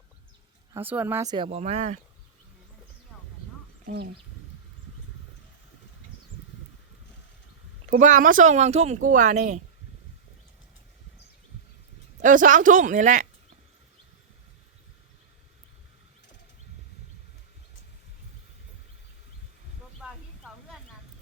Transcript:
เฮาชวนมาเสือกบ่มา ผู้บ่าวมาส่งหว่างทุ่มกว่านี่ เออ 2 ทุ่มนี่แหละ